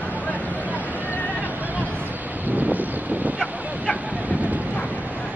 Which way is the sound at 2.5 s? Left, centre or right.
Right.